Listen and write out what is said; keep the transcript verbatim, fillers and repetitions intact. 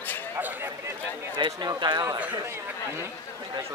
Fresh नहीं होकर आया हुआ है। फ्रेश।